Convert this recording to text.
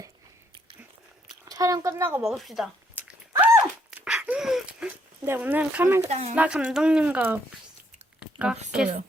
촬영 끝나고 먹읍시다. 네, 오늘은 카메라 감독님과 없어요.